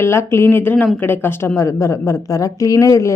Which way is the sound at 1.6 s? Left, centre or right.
Left.